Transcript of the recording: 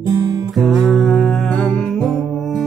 Kamu.